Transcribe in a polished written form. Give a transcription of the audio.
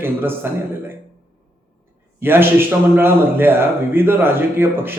केंद्रस्थानी आलेलं आहे. या शिष्टमंडळामधल्या विविध राजकीय पक्ष.